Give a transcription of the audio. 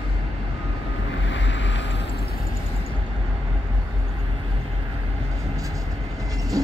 (no speech)